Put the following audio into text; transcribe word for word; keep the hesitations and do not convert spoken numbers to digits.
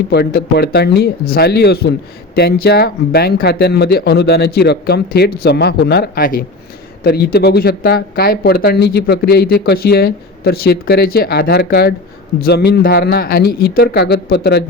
पड पडताळणी झाली असून त्यांच्या बँक खात्यांमध्ये अनुदानाची रक्कम थेट जमा होणार आहे. तर इथे बघू शकता काय पडताळणीची प्रक्रिया इथे कशी आहे. तर शेतकऱ्याचे आधार कार्ड, जमीन धारणा आणि इतर कागदपत्र.